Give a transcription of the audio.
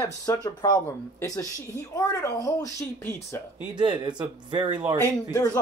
Have such a problem. It's a sheet. He ordered a whole sheet pizza. He did. It's a very large pizza. And there's a